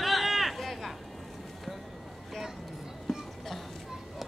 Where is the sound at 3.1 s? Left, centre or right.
Centre.